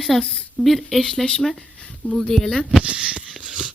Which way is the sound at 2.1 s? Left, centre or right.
Centre.